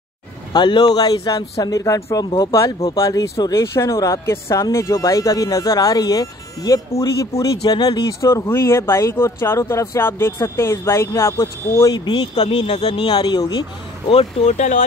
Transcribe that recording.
Hello guys, I am Sameer Khan from Bhopal, Bhopal restoration. और आपके सामने जो बाइक अभी नज़र आ रही है ये पूरी की पूरी जनरल रिस्टोर हुई है बाइक। और चारों तरफ से आप देख सकते हैं इस बाइक में आपको कोई भी कमी नज़र नहीं आ रही होगी। और टोटल ऑल।